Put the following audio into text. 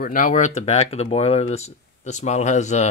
Now we're at the back of the boiler. This model has a